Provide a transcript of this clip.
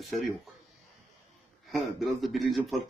Eseri yok. Ha, biraz da bilincin farklı.